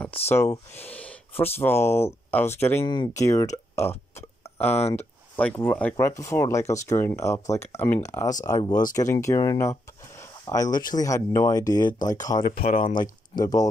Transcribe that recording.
So, first of all, I was getting geared up, and like right before like I was gearing up, like I mean, as I was getting gearing up, I literally had no idea like how to put on like the bullet.